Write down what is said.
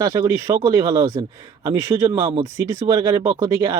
আশা করি সকলেই ভালো আছেন। আমি সুজন মাহমুদ, সিটি সুপার কারের পক্ষ থেকে।